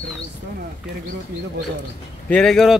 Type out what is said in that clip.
Qirg'iziston Перегородныйda bozori. Перегород.